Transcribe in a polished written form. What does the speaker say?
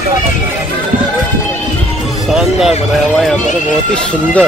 शानदार बनाया हुआ है यहाँ पर, बहुत ही सुंदर।